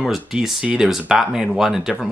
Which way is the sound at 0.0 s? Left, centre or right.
Centre.